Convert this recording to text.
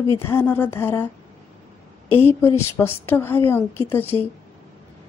ବିଧାନର ଧାରା ଏହିପରି ସ୍ପଷ୍ଟ ଭାବେ ଅଙ୍କିତ ଯେ।